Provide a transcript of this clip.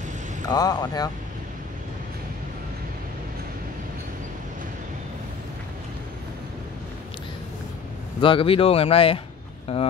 Đó, bạn thấy không? Rồi cái video ngày hôm nay.